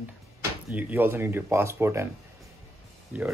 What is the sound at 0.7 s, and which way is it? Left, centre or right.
Speech, centre.